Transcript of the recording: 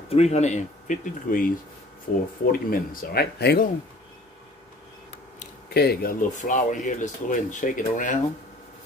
350 degrees for 40 minutes. All right, hang on. Okay, got a little flour in here. Let's go ahead and shake it around.